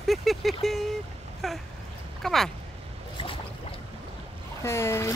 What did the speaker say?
Kom maar. Hey.